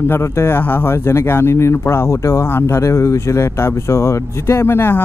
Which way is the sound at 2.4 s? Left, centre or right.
Left.